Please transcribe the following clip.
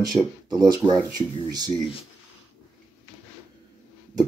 The less gratitude you receive. The